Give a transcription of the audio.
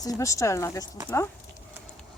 Jesteś bezczelna, wiesz, Trufla?